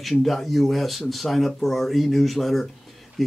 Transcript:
.us and sign up for our e-newsletter. You